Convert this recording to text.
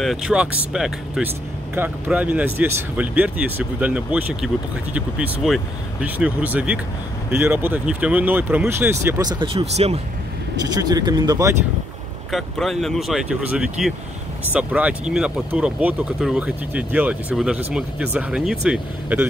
Truck Spec, то есть как правильно здесь в Альберте, если вы дальнобойщик и вы хотите купить свой личный грузовик или работать в нефтяной промышленности, я просто хочу всем чуть-чуть рекомендовать, как правильно нужно эти грузовики собрать именно под ту работу, которую вы хотите делать. Если вы даже смотрите за границей, этот